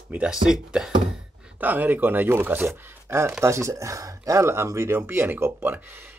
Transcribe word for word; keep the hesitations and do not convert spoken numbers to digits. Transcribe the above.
Mitäs sitten? Tää on erikoinen julkaisija. Ä, tai siis L M-videon pieni koppanen.